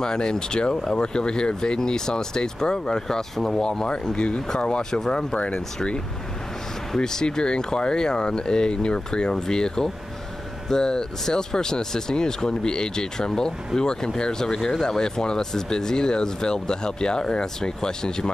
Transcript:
My name's Joe. I work over here at Vaden Nissan Statesboro, right across from the Walmart and Goo Goo Car Wash over on Brandon Street. We received your inquiry on a newer pre-owned vehicle. The salesperson assisting you is going to be AJ Trimble. We work in pairs over here. That way if one of us is busy, the other is available to help you out or answer any questions you might.